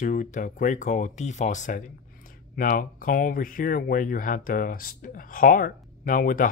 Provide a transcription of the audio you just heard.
To the Graco default setting. Now come over here where you have the hard. Now with the